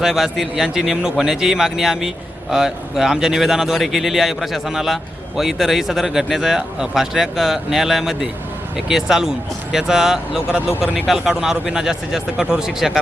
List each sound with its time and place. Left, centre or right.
0.0 s a man's voice: centre
10.7 s speech: left
10.9 s speech: centre